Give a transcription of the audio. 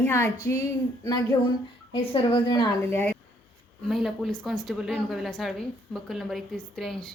ह्या आजींना घेऊन हे सर्वजण आलेले आहेत. महिला police constable Renuka Vilas Salve, buckle number 3183.